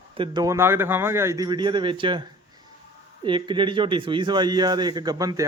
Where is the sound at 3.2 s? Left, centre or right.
Centre.